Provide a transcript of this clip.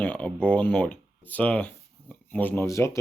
Або 0. Це можна взяти.